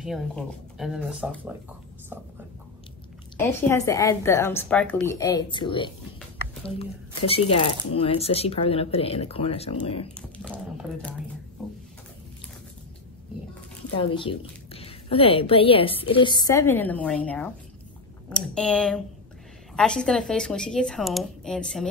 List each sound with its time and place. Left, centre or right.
0.0 s speech: centre
3.3 s a woman's voice: centre
7.2 s a woman's voice: centre
10.1 s speech: centre
13.9 s a woman's voice: centre